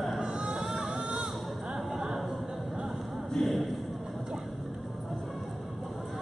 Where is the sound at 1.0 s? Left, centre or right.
Right.